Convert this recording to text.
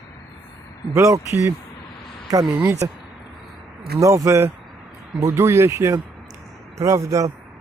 Bloki, kamienice nowe, buduje się, prawda?